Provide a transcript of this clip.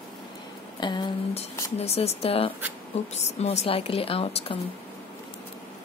And this is the, oops, most likely outcome.